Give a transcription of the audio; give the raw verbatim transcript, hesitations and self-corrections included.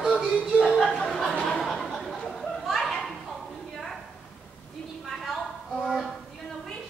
Hijau. Why have you called me here? Do you need my help? Uh. Or do you want to wish?